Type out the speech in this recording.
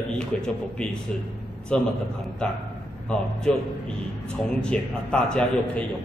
仪轨就不必是这么的庞大，就以从简啊，大家又可以有。